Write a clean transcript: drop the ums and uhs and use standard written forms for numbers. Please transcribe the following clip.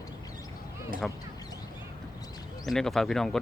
นี่ครับ ยังไงก็ฝากพี่น้องกด